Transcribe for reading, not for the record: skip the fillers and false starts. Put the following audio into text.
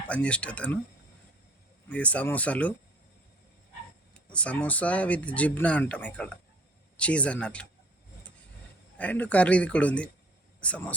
పనిచేసేటతను. ఈ సమోసాలు, సమోసా విత్ జిబ్నా అంటాం ఇక్కడ, చీజ్ అన్నట్లు. అండ్ కర్రీ కూడా ఉంది సమోసా.